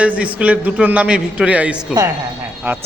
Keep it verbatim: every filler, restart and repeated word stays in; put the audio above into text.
স্কুলের দুটোর নামই ভিক্টোরিয়া স্কুল। হ্যাঁ হ্যাঁ হ্যাঁ। আচ্ছা।